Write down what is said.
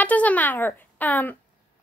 That doesn't matter.